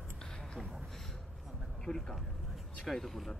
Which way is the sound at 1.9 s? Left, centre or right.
Centre.